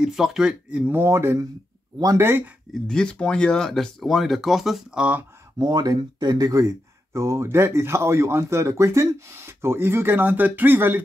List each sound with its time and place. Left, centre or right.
0.0 s speech: centre
0.9 s speech: right
2.7 s speech: centre
4.9 s speech: right
6.3 s speech: right
7.2 s speech: right